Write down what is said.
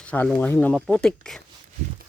Salungahim na maputik.